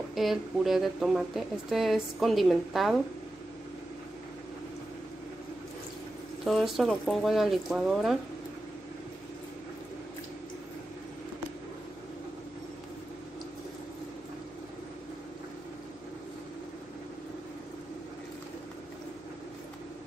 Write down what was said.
El puré de tomate, este es condimentado. Todo esto lo pongo en la licuadora.